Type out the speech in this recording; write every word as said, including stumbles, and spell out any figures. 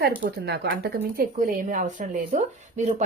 సరిపోతుంది నాకు, అంతకు మించి ఎక్కువ ఏమీ అవసరం లేదు. మీరు.